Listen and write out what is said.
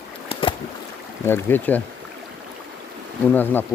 Jak wiecie, u nas na